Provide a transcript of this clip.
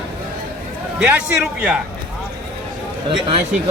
82 રૂપિયા.